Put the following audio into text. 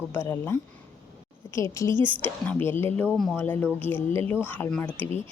ಬರಲ್ಲ. ಅದಕ್ಕೆ ಅಟ್ಲೀಸ್ಟ್ ನಾವು ಎಲ್ಲೆಲ್ಲೋ ಮಾಲಲ್ಲಿ ಹೋಗಿ ಎಲ್ಲೆಲ್ಲೋ ಹಾಳು ಮಾಡ್ತೀವಿ.